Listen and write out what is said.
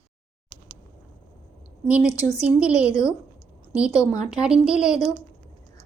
నిన్ను చూసింది లేదు, నీతో మాట్లాడింది లేదు.